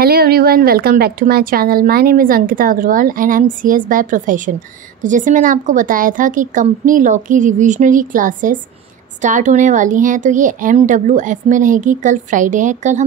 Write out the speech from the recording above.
Hello everyone, welcome back to my channel. My name is Ankita Agarwal and I am CS by profession. तो जैसे मैंने आपको बताया था कि कंपनी लॉ की revisionary classes start होने वाली हैं, तो ये MWF में रहेगी। कल फ्राइडे है, कल हम